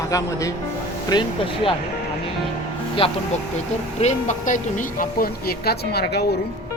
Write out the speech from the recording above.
भागामध्ये ट्रेन कशी आहे आणि ती आपण बघतोय. तर ट्रेन बघताय तुम्ही, आपण एकाच मार्गावरून.